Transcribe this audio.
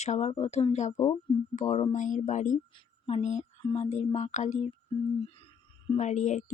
সবার প্রথম যাব বড় মায়ের বাড়ি, মানে আমাদের মা কালীর বাড়ি আর কি।